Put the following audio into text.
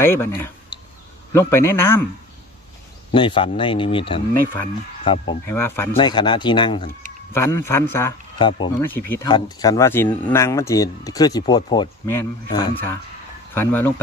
บัดเนี่ย ลงไปในน้ำ ในฝันในนิมิตหั่น ในฝัน ครับผม ให้ว่าฝัน ในขณะที่นั่งหั่น ฝันซะ ครับผม มันสิผิดเฮา คันว่าสินั่งมันสิคือสิโพดโพด แม่น ฝันซะ ฝันว่าลงไป